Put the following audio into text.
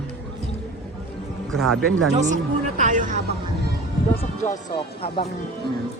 Grabe, ang lamig. Josok muna tayo habang ano. Josok-josok habang.